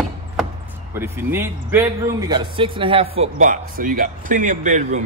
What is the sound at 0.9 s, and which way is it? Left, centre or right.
A man's voice, centre.